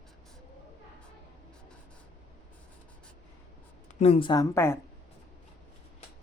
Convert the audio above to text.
138